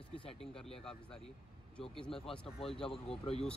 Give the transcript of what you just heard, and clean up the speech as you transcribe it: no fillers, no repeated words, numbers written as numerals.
इसकी सेटिंग कर लिया काफ़ी सारी, जो कि इसमें first of all जब गोप्रो यूज़।